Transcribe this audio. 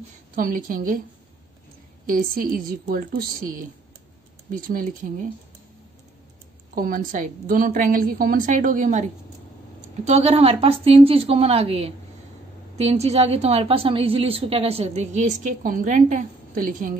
तो हम लिखेंगे AC is equal to CA, बीच में लिखेंगे कॉमन साइड, दोनों ट्रायंगल की कॉमन साइड होगी हमारी। तो अगर हमारे पास तीन चीज कॉमन आ गई है, तीन चीज आ गई, तो हमारे पास हम इजीली इसको क्या कह सकते हैं कि ये इसके कॉन्ग्रुएंट है। तो लिखेंगे।